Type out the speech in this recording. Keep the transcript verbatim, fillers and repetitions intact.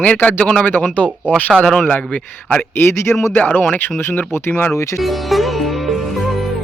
রঙের কাজ যখন হবে তখন তো অসাধারণ লাগবে। আর এদিকের মধ্যে আরও অনেক সুন্দর সুন্দর প্রতিমা রয়েছে।